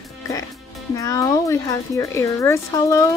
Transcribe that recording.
Okay, now we have here a reverse holo.